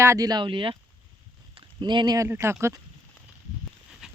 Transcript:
आधी लावली या नेने आलं टाकत.